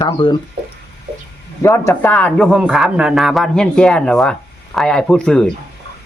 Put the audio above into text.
สามผืน ย้อนจับตาอยู่ห่มขามน่ะ หน้าบ้านเฮียนแจ้นน่ะวะ ไอ้ผู้ซื้อ